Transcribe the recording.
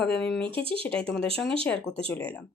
আমি মেখেছি সেটাই তোমাদের সঙ্গে শেয়ার করতে চলে এলাম।